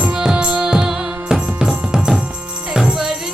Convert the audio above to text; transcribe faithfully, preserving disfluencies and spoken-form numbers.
মা, একবার।